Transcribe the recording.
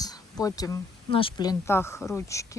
Потім на шплінтах ручки.